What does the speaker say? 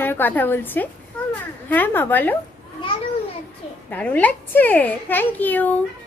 কথা বলছে। হ্যাঁ মা বলো। দারুণ লাগছে, thank you.